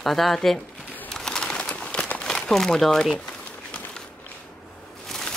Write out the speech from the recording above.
Patate, pomodori.